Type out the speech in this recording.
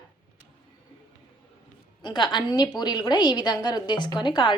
ఇంకా అన్ని పూరీలు కూడా ఈ విధంగా రుద్దేసుకొని.